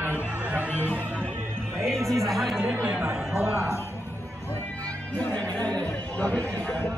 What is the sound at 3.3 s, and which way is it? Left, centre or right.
Speech, right.